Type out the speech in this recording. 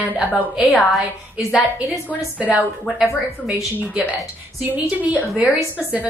About AI is that it is going to spit out whatever information you give it. So you need to be very specific.